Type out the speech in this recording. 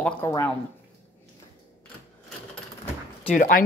Walk around. Dude, I